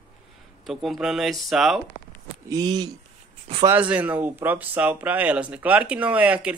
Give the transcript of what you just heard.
Tô comprando esse sal e fazendo o próprio sal para elas, né? Claro que não é aquele